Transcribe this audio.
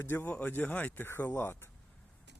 Одягайте халат.